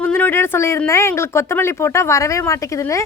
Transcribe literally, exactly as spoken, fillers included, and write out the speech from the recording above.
முந்தின வீடியோல சொல்லியிருந்தேன், எங்களுக்கு கொத்தமல்லி போட்டால் வரவே மாட்டேங்குதுன்னு.